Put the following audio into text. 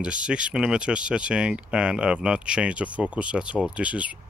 The 6mm setting, and I've not changed the focus at all. This is